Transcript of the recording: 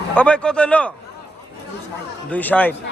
ও ভাই কত হলো? 260।